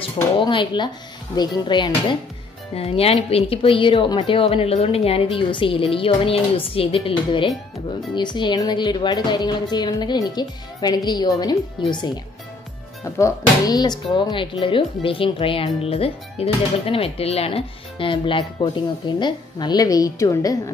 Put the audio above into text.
Strong ആയിട്ടുള്ള baking tray ആണിത്. എനിക്കിപ്പോൾ ഈ ഒരു മറ്റേ ഓവൻ ഉള്ളതുകൊണ്ട് ഞാനിത് യൂസ് ചെയ്യില്ല. ഈ ഓവൻ ഞാൻ യൂസ് ചെയ്തിട്ടില്ല ഇതുവരെ. അപ്പം യൂസ് ചെയ്യണമെന്നെങ്കിൽ, ഒരുപാട് കാര്യങ്ങളൊക്കെ ചെയ്യണമെന്നെങ്കിൽ എനിക്ക് വേണമെങ്കിൽ ഈ ഓവനും യൂസ് ചെയ്യാം. അപ്പോൾ നല്ല സ്ട്രോങ് ആയിട്ടുള്ളൊരു ബേക്കിംഗ് ട്രേ ആണുള്ളത്. ഇത് ഇതേപോലെ തന്നെ മെറ്റലിലാണ്, ബ്ലാക്ക് കോട്ടിംഗ് ഒക്കെ ഉണ്ട്, നല്ല വെയിറ്റും ഉണ്ട്.